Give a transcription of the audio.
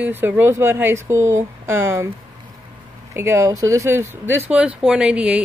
So Rosebud High School, there you go. So this was $4.98.